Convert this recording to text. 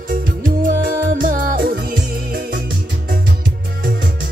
Fenua māʻohi.